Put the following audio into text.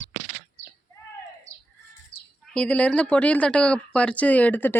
இதிலிருந்து பொரியல் தட்டை பறித்து எடுத்துட்டு.